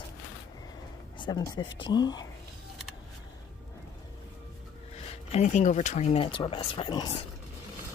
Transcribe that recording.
7:15. Anything over 20 minutes, we're best friends.